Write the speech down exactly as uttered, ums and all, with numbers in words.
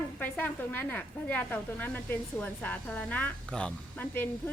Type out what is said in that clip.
ไปสร้างตรงนั้นอ่ะพญาเต่าตรงนั้นมันเป็นสวนสาธารณะ ครับ มันเป็นพื้น